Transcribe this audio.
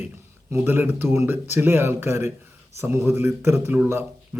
മുതലെടുത്തുകൊണ്ട് ചില ആൾക്കാർ സമൂഹത്തിൽ ഇത്തരത്തിലുള്ള